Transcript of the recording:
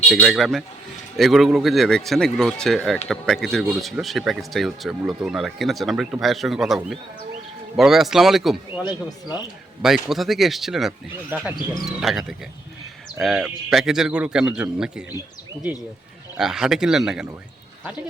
টেকরা গ্রামে। এই গরুগুলোকে যে দেখছেন, এগুলো হচ্ছে একটা প্যাকেজের গরু ছিল, সেই প্যাকেজটাই হচ্ছে মূলত ওনারা কিনেছেন। আমরা একটু ভাইয়ের সঙ্গে কথা বলি। বড় ভাই, আসসালামু আলাইকুম। ওয়ালাইকুম আসসালাম। ভাই, কোথা থেকে এসেছিলেন আপনি? ঢাকা থেকে আসছি। ঢাকা থেকে। প্যাকেজের গরু কেনার জন্য নাকি? জি জি। হাটে কিনলেন না কেন ভাই? হাটে।